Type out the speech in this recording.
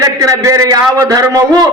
ಜಗತ್ತಿನ ಬೇರೆ ಯಾವ ಧರ್ಮವೂ.